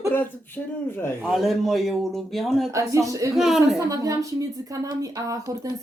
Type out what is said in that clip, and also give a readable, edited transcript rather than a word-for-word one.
Pracy przeróża jest. Ale moje ulubione to są A wiesz, kany. zastanawiałam się między kanami a hortensjami.